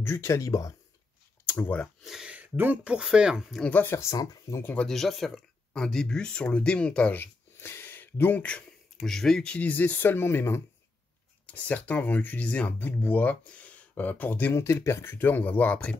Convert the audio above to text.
Du Calibra. Voilà. Donc pour faire, on va faire simple. Donc on va déjà faire un début sur le démontage. Donc je vais utiliser seulement mes mains. Certains vont utiliser un bout de bois pour démonter le percuteur. On va voir après.